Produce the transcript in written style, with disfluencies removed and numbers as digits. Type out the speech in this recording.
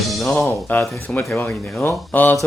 No. 아, 정말 대박이네요.